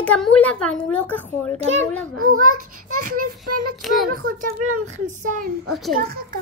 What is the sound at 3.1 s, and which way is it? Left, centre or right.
Speech, right.